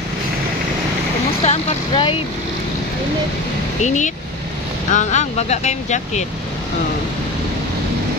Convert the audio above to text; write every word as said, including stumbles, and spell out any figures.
Kumusta ang pag-drive? Init. Init? Ang ang baga kayong jacket. Oh.